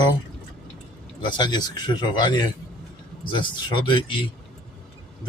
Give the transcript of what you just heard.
W zasadzie skrzyżowanie ze Strzody i